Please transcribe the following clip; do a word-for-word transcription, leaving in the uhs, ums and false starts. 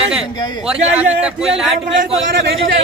और ये अभी तक कोई लाइट।